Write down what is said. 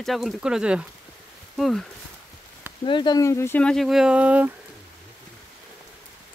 자국 미끄러져요. 멸당님 조심하시고요.